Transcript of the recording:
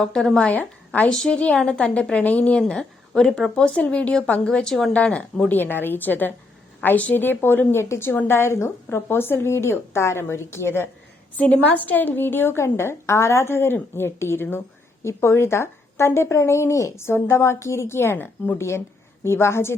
ഡോക്ടറുമായ ഐശ്വര്യയാണ് തന്റെ പ്രണയിനിയെന്ന് ഒരു proposal video പങ്കുവച്ചുകൊണ്ടാണ് Mudiyan അറിയിച്ചത്. ഐശ്വര്യയെ പോലും ഞെട്ടിച്ചുകൊണ്ടായിരുന്നു proposal video താരമൊരുക്കിയത്. Cinema style video കണ്ട് ആരാധകരും ഞെട്ടിയിരുന്നു. ഇപ്പോഴിതാ തന്റെ പ്രണയിനിയെ സ്വന്തമാക്കിയിരിക്കുകയാണ് മുടിയൻ. വിവാഹ.